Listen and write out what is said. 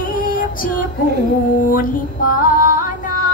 Chipun lipana.